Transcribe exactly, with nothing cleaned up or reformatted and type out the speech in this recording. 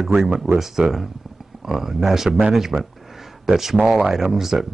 Agreement with the uh, NASA management that small items that